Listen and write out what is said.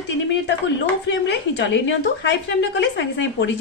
3 minute ତାକୁ ଲୋ ଫ୍ଲେମ୍ରେ ହିଁ ଚଲେଇ ନିଅନ୍ତୁ। ହାଇ ଫ୍ଲେମ୍ରେ କଲେ ସାଙ୍ଗେ ସାଙ୍ଗେ ପୋଡ଼ିଯିବ।